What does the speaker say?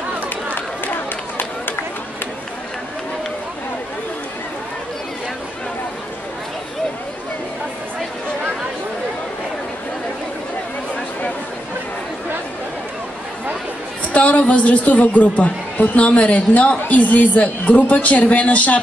Втора възрастова група. Под номер 1 излиза група Червена шапка.